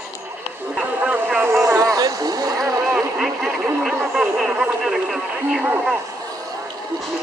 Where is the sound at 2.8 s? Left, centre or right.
Centre.